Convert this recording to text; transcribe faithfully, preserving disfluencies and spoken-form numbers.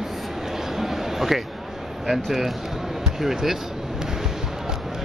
Okay, and uh, here it is.